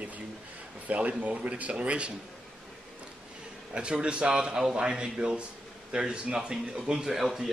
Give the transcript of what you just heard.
Give you a valid mode with acceleration. I threw this out, old iMake build. There is nothing. Ubuntu LTS.